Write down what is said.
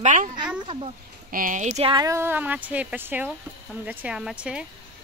বা আম খাবো। হ্যাঁ, এই যে আরো আম আছে, পাশেও আম গাছে আম আছে।